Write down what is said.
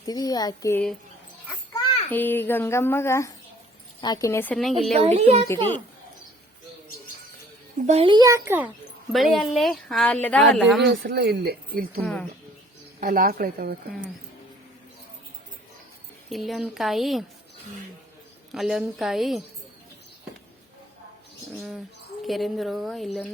ಆಕಿ ಈ ಗಂಗಮ್ಮಗ ಆಕಿನ ಹೆಸರಿನಾಗ ಇಲ್ಲೇ ಉಡಿ ತುಂಬ್ತೀವಿ. ಬಳಿಯಾಕ. ಬಳಿ ಅಲ್ಲೇ ಅಲ್ಲೆದಾವಲ್ಲ. ಹೆಸರಲ್ಲ ಇಲ್ಲೇ ಇಲ್ಲಿ ತುಂಬ ಅಲ್ಲಿ ಆಕಳೈತೆ ಅದಕ್ಕೆ. ಇಲ್ಲೊಂದ್ ಕಾಯಿ, ಅಲ್ಲೊಂದ್ ಕಾಯಿ, ಕೆರೆಂದ್ರ ಇಲ್ಲೊಂದು.